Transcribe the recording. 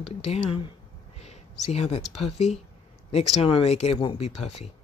It down. See how that's puffy? Next time I make it, it won't be puffy.